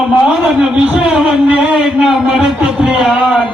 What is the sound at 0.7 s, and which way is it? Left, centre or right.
A man's voice, centre.